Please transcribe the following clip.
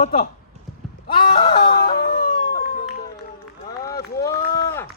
왔다. 아, 좋아.